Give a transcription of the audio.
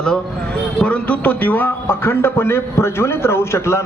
परंतु तो दिवा अखंडपणे प्रज्वलित राहू शकला.